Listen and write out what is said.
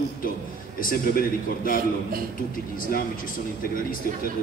È sempre bene ricordarlo, non tutti gli islamici sono integralisti o terroristi.